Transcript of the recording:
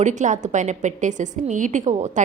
పొడి క్లాత్ పైన పెట్టేసేసి నీట్గా.